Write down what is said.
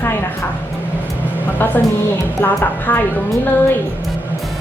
ให้นะคะ แล้วก็จะมีราวตากผ้าอยู่ตรงนี้เลย